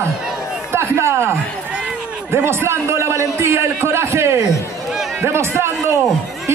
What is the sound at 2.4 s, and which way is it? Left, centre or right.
A man's voice, right.